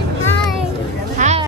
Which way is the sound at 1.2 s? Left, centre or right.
Right.